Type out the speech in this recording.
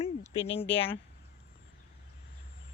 เป็นแดงๆ